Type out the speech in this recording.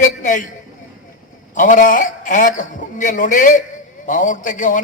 নেই, আমরা এক সঙ্গে লড়ে ভাঙড় থেকে।